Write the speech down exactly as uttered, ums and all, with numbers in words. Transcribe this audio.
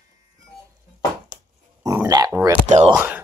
Mm, that rip though.